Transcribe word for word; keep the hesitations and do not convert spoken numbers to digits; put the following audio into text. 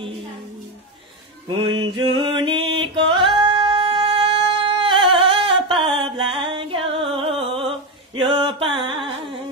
कुन जुनीको पाप लाग्यो यो।